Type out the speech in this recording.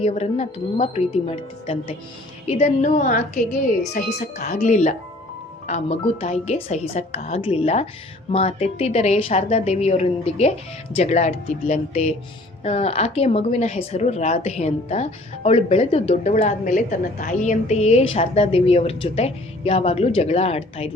ದೇವಿಯವರನ್ನು ತುಂಬ ಪ್ರೀತಿ ಮಾಡ್ತಿತ್ತಂತೆ. ಇದನ್ನು ಆಕೆಗೆ ಸಹಿಸೋಕ್ಕಾಗಲಿಲ್ಲ, ಆ ಮಗು ತಾಯಿಗೆ ಸಹಿಸೋಕ್ಕಾಗಲಿಲ್ಲ. ಮಾತೆತ್ತಿದರೆ ಶಾರದಾ ದೇವಿಯವರೊಂದಿಗೆ ಜಗಳ ಆಡ್ತಿದ್ಲಂತೆ. ಆಕೆಯ ಮಗುವಿನ ಹೆಸರು ರಾಧೆ ಅಂತ. ಅವಳು ಬೆಳೆದು ದೊಡ್ಡವಳಾದ ಮೇಲೆ ತನ್ನ ತಾಯಿಯಂತೆಯೇ ಶಾರದಾ ದೇವಿಯವರ ಜೊತೆ ಯಾವಾಗಲೂ ಜಗಳ ಆಡ್ತಾ ಇದ್ಲು.